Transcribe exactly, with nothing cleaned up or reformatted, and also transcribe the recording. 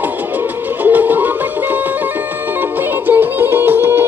نو محبت.